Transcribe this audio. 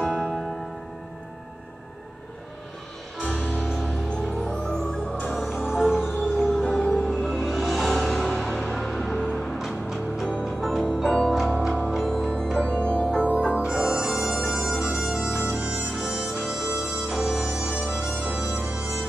(no speech)